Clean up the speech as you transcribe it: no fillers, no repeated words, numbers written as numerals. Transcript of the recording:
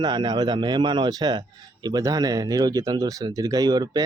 અને આ બધા મહેમાનો છે એ બધાને નિરોગી, તંદુરસ્ત અને દીર્ઘાયુ અર્પે.